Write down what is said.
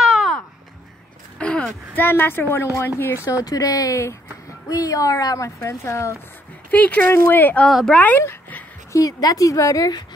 Sandmaster 101 here. So today we are at my friend's house featuring with Brian. That's his brother.